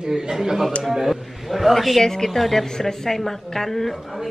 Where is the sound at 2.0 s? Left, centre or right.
Centre.